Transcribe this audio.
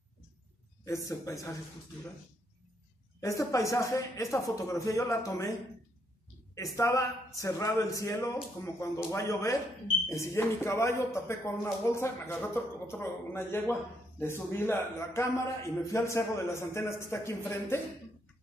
Este es el paisaje cultural. Este paisaje, esta fotografía yo la tomé, estaba cerrado el cielo, como cuando va a llover, ensillé mi caballo, tapé con una bolsa, me agarré una yegua, le subí la cámara y me fui al cerro de las antenas que está aquí enfrente.